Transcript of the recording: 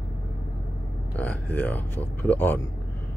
Here they are. If I put it on,